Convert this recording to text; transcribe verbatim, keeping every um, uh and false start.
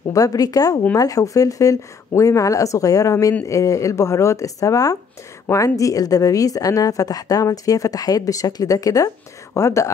وبابريكا وملح وفلفل ومعلقة صغيرة من البهارات السبعة. وعندي الدبابيس أنا فتحتها، عملت فيها فتحات بالشكل ده كده، وهبدأ.